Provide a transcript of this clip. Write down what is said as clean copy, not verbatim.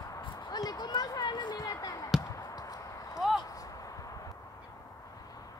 Onni kummal sä aina nivetele. Ho.